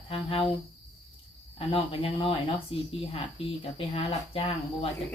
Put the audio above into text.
ทางเฮา น้องก็ยังน้อยเนาะ 4 ปี 5 ปีก็ไปหารับจ้าง บ่ว่าจะเ